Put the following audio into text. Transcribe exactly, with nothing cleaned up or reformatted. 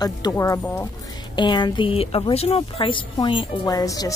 Adorable. And the original price point was just